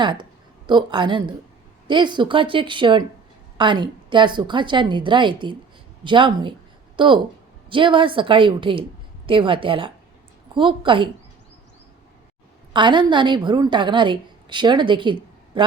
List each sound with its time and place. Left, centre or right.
0.0 s a woman's voice: centre
12.7 s a woman's voice: centre